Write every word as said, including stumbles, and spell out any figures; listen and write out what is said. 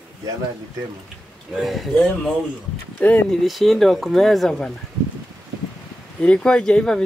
Jana alitema. Sema huyo. Eh, nilishindwa kumeza bana. Ilikuwa haijaiva.